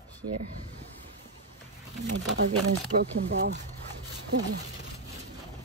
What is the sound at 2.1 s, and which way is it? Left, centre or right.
Speech, right.